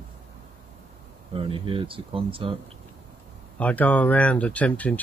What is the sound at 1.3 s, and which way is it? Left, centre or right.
Speech, right.